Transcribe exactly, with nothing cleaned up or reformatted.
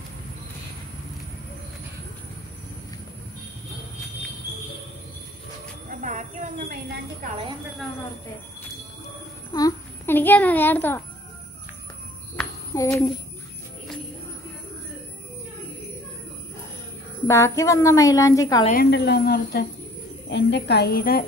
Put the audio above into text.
ബാക്കി വന്ന മൈലാഞ്ചി കളയണ്ടല്ലോ എന്നോർത്ത്. ആ, എനിക്ക് തന്നെ ഞാൻ എടുത്തോളാം മൈലാഞ്ചി. ബാക്കി വന്ന മൈലാഞ്ചി കളയണ്ടല്ലോ എന്നോർത്ത് എന്റെ കൈയുടെ.